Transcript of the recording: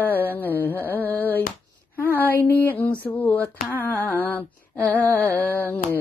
អើយ ហើយនាងសួរថាអើ។